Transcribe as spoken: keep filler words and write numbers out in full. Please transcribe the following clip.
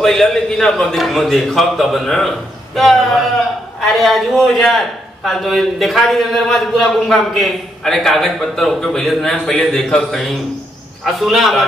पहले लेकिन अब देख देखब तब ना। तो अरे आज वो यार कल तो दिखा दी अंदर में पूरा घूम घाम के। अरे कागज पत्तर ओके पहले ना, पहले देखब कहीं। आ सुना।